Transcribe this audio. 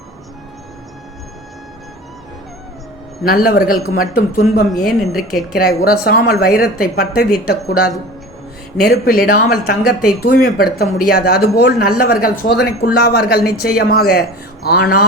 நல்லவர்களுக்கு மட்டும் துன்பம் ஏன் என்று கேட்கிறாய். உரசாமல் வைரத்தை பட்டை தீட்டக்கூடாது, நெருப்பில் இடாமல் தங்கத்தை தூய்மைப்படுத்த முடியாது. அதுபோல் நல்லவர்கள் சோதனைக்குள்ளாவார்கள் நிச்சயமாக. ஆனால்